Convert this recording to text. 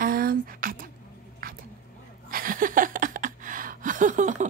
Ada.